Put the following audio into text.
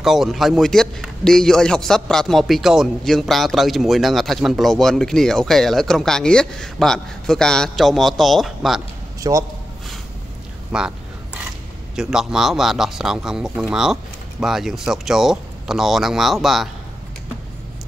កូនហើយមួយទៀត DUX 60ប្រើថ្ម2កូនយើងប្រើត្រូវជាមួយនឹង attachment blower ដូចគ្នា។ OK ឥឡូវក្រុមការងារបាទធ្វើការចូលមកតបាទភ្ជាប់បាទយើងដោះមកបាទដោះស្រោមខាងមុខហ្នឹងមកបាទយើងសោកចូលតំណហ្នឹងមកបាទ។